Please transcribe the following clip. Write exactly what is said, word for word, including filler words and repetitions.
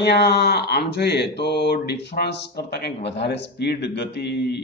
અહીંયા આમ જોઈએ તો ડિફરન્સ કરતાં કંઈક વધારે સ્પીડ, ગતિ.